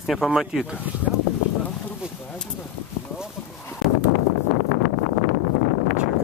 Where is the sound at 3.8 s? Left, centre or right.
Centre.